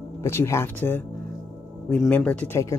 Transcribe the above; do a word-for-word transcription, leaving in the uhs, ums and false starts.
But you have to remember to take